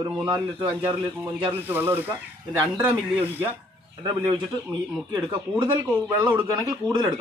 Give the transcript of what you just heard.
ഒരു 3-4 litre 5-6 litre വെള്ളം എടുക്കുക. 2.5 മില്ലി ഒഴിക്കുക. 2.5 മില്ലി ഒഴിച്ചിട്ട് മുക്കിയെടുക്കുക. കൂടുതൽ വെള്ളം എടുക്കുകയാണെങ്കിൽ കൂടുതൽ എടുക്കാം.